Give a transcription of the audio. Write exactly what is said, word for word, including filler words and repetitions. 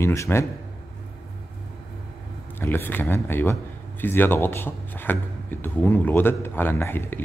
وشمال. هنلف كمان، أيوه، في زيادة واضحة في حجم الدهون والغدد على الناحية.